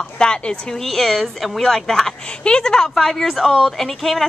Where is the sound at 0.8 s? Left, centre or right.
Centre.